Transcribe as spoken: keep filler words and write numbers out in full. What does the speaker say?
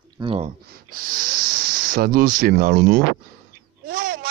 No. S-a dus semnalul, nu? Nu.